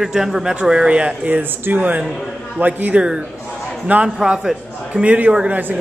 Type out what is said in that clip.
Denver metro area is doing like either nonprofit community organizing.